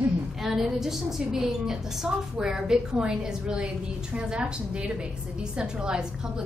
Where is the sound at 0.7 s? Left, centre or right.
Centre.